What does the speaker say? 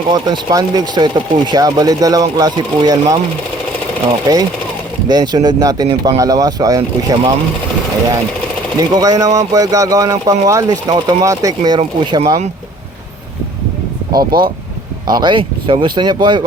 Cotton spandex. So ito po siya. Bali dalawang klase po yan, ma'am. Okay. Then sunod natin yung pangalawa. So ayan po siya, ma'am. Ayan. Then kung kayo naman po ay gagawa ng pangwalis na automatic, meron po siya, ma'am. Opo. Okay. So gusto niyo po.